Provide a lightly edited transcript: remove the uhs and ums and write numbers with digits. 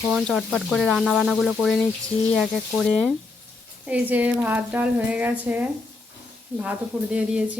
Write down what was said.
এখন চটপট করে রান্না বান্নাগুলো করে নিচ্ছি এক এক করে। এই যে ভাত ডাল হয়ে গেছে, ভাত উপর দিয়ে দিয়েছি।